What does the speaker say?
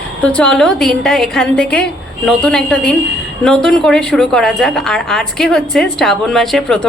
তো চলো দিনটা এখান থেকে নতুন একটা দিন নতুন করে শুরু করা যাক। আর আজকে হচ্ছে শ্রাবণ মাসের প্রথম।